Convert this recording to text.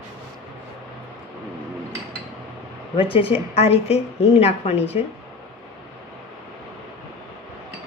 વચ્ચે છે આ રીતે હિંગ નાખવાની છે.